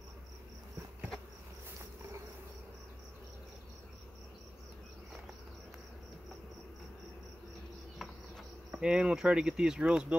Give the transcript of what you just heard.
And we'll try to get these drills built.